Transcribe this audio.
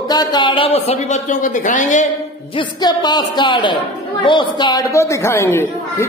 का कार्ड है वो सभी बच्चों को दिखाएंगे, जिसके पास कार्ड है वो उस कार्ड को दिखाएंगे, ठीक।